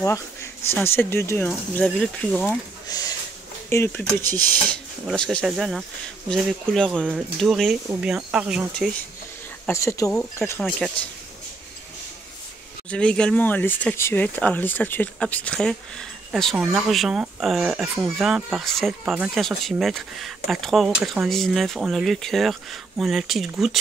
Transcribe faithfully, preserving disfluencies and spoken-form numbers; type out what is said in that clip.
C'est un set de deux, hein. Vous avez le plus grand et le plus petit. Voilà ce que ça donne, hein. Vous avez couleur euh, dorée ou bien argentée à sept euros quatre-vingt-quatre. Vous avez également les statuettes. Alors les statuettes abstraites, elles sont en argent, euh, elles font vingt par sept par vingt et un centimètres à trois euros quatre-vingt-dix-neuf. On a le cœur, on a la petite goutte.